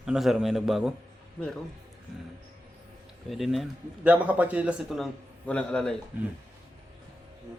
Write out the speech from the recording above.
Ano sir, may nagbago? Meron. Pwede na yan. Di ako makapagchinelas ito ng walang alalay.